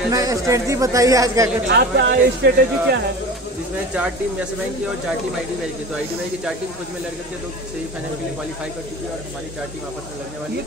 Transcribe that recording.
अपना स्ट्रेटजी बताइए आज का कुछ। आपका स्ट्रेटेजी क्या है? जिसमें 4 team yes bank की और 4 टीम IDBI की। तो IDBI की 4 टीम खुद में लड़ करके तो सेमीफाइनल के लिए क्वालिफाई कर चुकी है और हमारी 4 टीम आपस में लड़ने वाली है।